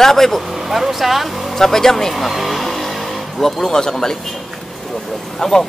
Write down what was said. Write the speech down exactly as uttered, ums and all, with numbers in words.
Berapa, Ibu? Barusan. Sampai jam nih, maaf. dua puluh nggak usah kembali. dua puluh. Angpau.